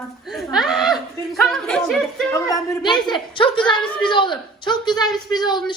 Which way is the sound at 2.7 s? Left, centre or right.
Centre.